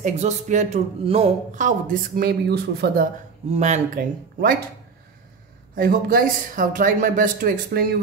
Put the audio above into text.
Exosphere to know how this may be useful for the mankind, right? I hope guys, I've tried my best to explain you